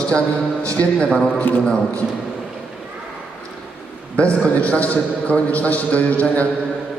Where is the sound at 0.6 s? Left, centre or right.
Left.